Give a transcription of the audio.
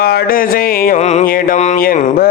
செய்யும் இடம் என்ப.